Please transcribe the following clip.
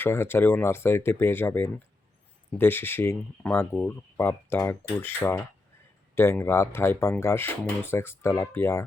Hatchery ও নার্সারিতে পেয়ে যাবেন দেশি শিং, মাগুর, পাবদা, গুলশা, ট্যাংরা, থাই পাঙ্গাস, মনোসেক্স তেলাপিয়া।